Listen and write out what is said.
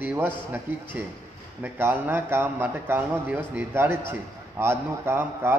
દિવસ નક્કી છે અને કાલના કામ માટે કાલનો દિવસ નિર્ધારિત છે. આજનું કામ કાલ.